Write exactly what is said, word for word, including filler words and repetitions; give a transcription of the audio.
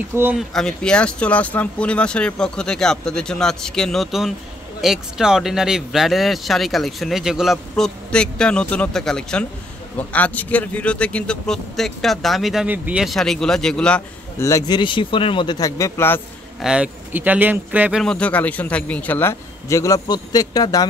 আলাইকুম, আমি পিয়াস চলে আসলাম পূর্ণিমা শাড়ির পক্ষ থেকে আপনাদের জন্য আজকে নতুন এক্সট্রা অর্ডিনারি ব্রাইডালের শাড়ি কালেকশনে, যেগুলো প্রত্যেকটা নতুনত্ব কালেকশন। এবং আজকের ভিডিওতে কিন্তু প্রত্যেকটা দামি দামি বিয়ের শাড়িগুলো, যেগুলা লাক্সারি শিফনের মধ্যে থাকবে, প্লাস ইটালিয়ান ক্র্যাপের মধ্যেও কালেকশন থাকবে ইনশাল্লাহ, যেগুলো প্রত্যেকটা দামি।